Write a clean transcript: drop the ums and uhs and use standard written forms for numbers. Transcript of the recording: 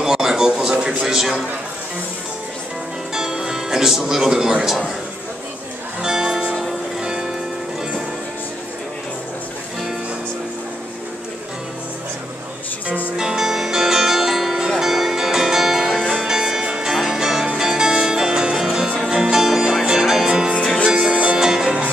More of my vocals up here, please, Jim. And just a little bit more guitar.